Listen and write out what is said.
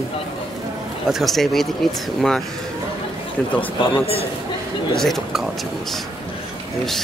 Wat gaat zijn weet ik niet, maar ik vind het wel spannend. Het is echt wel koud, jongens. Dus.